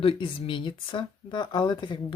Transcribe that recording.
Изменится, да, але так як.